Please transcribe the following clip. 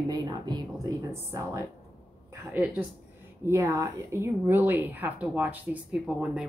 May not be able to even sell it. It just, yeah, you really have to watch these people when they